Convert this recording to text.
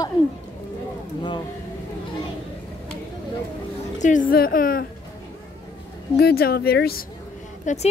No. There's the goods elevators. That's the